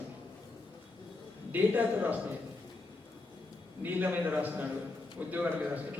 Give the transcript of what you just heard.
డేటాతో రాస్తున్నాయి. నీళ్ళ మీద రాస్తున్నాడు, ఉద్యోగాల మీద రాస్తున్నాడు.